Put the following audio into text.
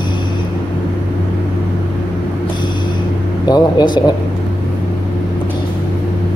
有啦，有食啦。